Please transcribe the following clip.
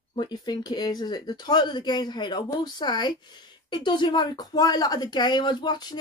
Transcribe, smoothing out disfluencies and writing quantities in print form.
What you think it is, is it? The title of the game is Halo. I will say, it does remind me quite a lot of the game. I was watching